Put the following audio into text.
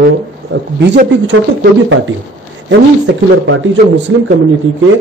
हो, बीजेपी को छोड़ के कोई भी पार्टी हो, any secular party जो मुस्लिम कम्युनिटी के।